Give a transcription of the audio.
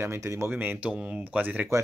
Di movimento, un quasi tre quarti.